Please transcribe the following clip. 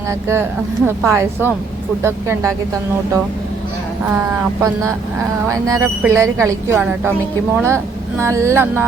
ഞങ്ങൾക്ക് പായസവും ഫുഡൊക്കെ ഉണ്ടാക്കി തന്നു കേട്ടോ. അപ്പം അന്ന് വൈകുന്നേരം പിള്ളേർ കളിക്കുവാണ് കേട്ടോ. മിക്കിമോള് നല്ല.